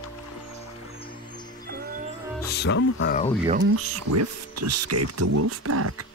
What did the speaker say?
Somehow, young Swift escaped the wolf pack.